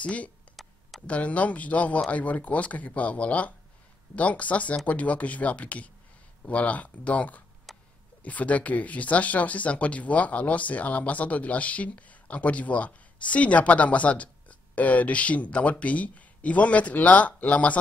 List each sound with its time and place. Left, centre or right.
0.0 s speech: left
7.7 s a sound: centre
8.2 s speech: left